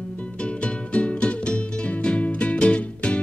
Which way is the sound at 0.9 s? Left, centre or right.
Left.